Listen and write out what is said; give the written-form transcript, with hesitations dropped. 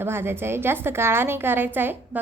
भाजायचा आहे, जास्त काळा नाही करायचा आहे.